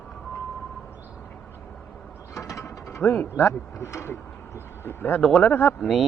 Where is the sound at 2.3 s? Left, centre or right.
Left.